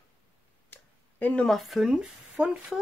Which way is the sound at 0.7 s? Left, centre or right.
Left.